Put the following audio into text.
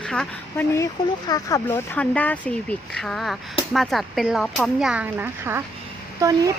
คะวันนี้คุณลูกค้าขับรถ Honda Civic ค่ะ มาจัดเป็นล้อพร้อมยางนะคะ ตัวนี้